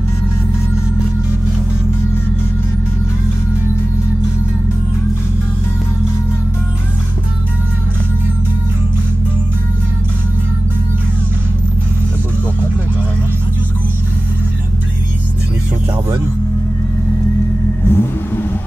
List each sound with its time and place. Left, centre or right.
17.8 s vehicle: left